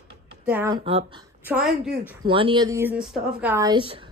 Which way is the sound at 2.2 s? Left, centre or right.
Centre.